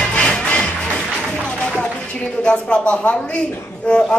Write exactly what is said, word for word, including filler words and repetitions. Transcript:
Prima dată aduc ciritul deasupra paharului.